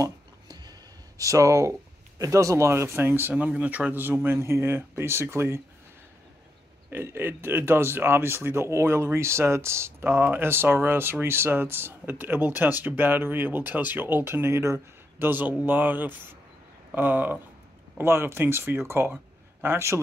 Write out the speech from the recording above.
So it does a lot of things, and I'm going to try to zoom in here. Basically, it does obviously the oil resets, SRS resets. It will test your battery. It will test your alternator. It does a lot of things for your car. Actually,